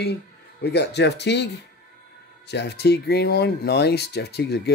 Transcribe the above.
We got Jeff Teague. Jeff Teague green one. Nice. Jeff Teague's a good.